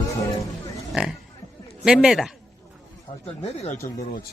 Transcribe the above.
네. 몇 메다? 살짝 내려갈 정도로.